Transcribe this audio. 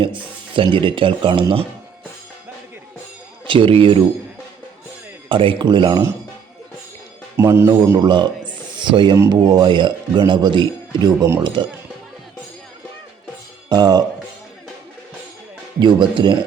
സഞ്ചരിച്ചാൽ കാണുന്ന ചെറിയൊരു അറയ്ക്കുള്ളിലാണ് മണ്ണുകൊണ്ടുള്ള സ്വയംഭൂവായ ഗണപതി രൂപമുള്ളത്. ആ രൂപത്തിന്.